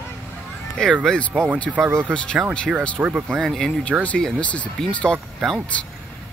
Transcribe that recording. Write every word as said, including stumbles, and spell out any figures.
Hey everybody, it's Paul one two five Roller Coaster Challenge here at Storybook Land in New Jersey, and this is the Beanstalk Bounce.